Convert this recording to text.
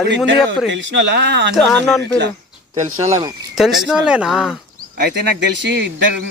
అది ముందు చెప్పుర్రి. తెలిసిన వాళ్ళ? అన్నోన్ పేరు. తెలిసిన వాళ్ళమే. తెలిసిన వాళ్ళేనా? అయితే నాకు తెలిసి ఇద్దరు.